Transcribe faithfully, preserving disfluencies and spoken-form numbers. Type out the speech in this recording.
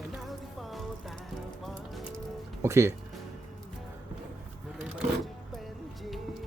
โอเค